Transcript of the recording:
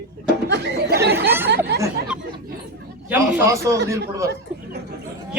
ಶ್ವಾಸ ಹೋಗಿ ನೀರು ಕೊಡ್ಬಾರ್ದು.